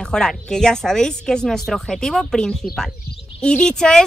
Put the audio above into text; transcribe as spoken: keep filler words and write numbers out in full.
Mejorar, que ya sabéis que es nuestro objetivo principal. Y dicho esto,